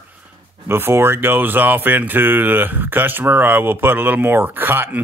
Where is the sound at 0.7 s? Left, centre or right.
Right.